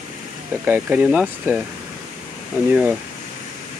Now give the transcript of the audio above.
Такая коренастая. У нее